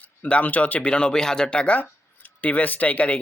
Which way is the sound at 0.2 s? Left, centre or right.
Left.